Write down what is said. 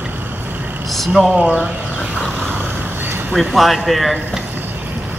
Snore, replied Bear.